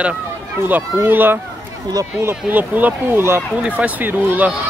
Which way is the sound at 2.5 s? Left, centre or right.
Right.